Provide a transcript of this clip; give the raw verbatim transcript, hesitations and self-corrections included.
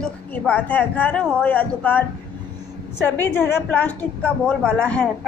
दुख की बात है। घर हो या दुकान, सभी जगह प्लास्टिक का बोलबाला है।